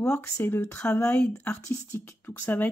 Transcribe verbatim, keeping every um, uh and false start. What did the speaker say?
Work, c'est le travail artistique. Donc ça va être